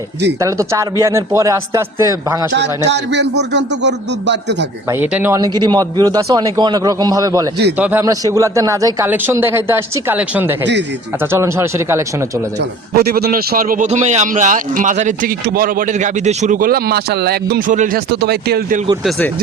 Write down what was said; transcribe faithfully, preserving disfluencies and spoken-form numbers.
জি। তাহলে তো চার বিয়ানের পরে আস্তে আস্তে ভাঙা শুরু হয় নাকি? চার চার বিয়ান পর্যন্ত গরুর দুধ বাড়তে থাকে। ভাই, এটা নিয়ে অনেকেরই মত বিরোধ আছে, অনেকে অনেক রকম ভাবে বলে। জি, জি। তবে আমরা সেগুলাতে না যাই, কালেকশন দেখাইতে আসছি, কালেকশন দেখাই। জি, জি, জি। আচ্ছা চলেন সরাসরি কালেকশনে চলে যাই। চলো। প্রতিবেদনের সর্বপ্রথমেই আমরা মাঝারির থেকে একটু বড় বডির গাভী দিয়ে শুরু করলাম। মাশাআল্লাহ, একদম শরীর স্বাস্থ্য তো ভাই তেল তেল করতেছে।